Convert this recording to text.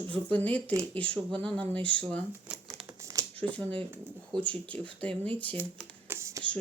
Зупинити і щоб вона нам не йшла. Щось вони хочуть в таємниці.